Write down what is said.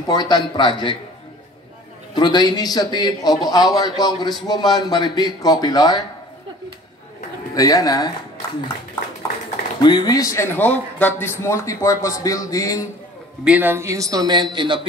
Important project. Through the initiative of our Congresswoman Marivic Co-Pilar, ayan ah, we wish and hope that this multi-purpose building be an instrument in a